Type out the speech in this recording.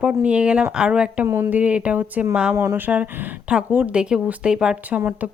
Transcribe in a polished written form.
পর নিয়ে গেলাম আরও একটা মন্দিরে, এটা হচ্ছে মা মনসার ঠাকুর, দেখে বুঝতেই পারছো আমার তো।